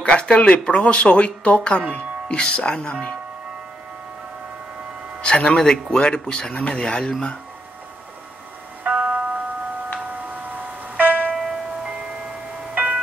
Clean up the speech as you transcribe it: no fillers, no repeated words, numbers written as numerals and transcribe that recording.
Tocaste al leproso, hoy tócame y sáname. Sáname de cuerpo y sáname de alma.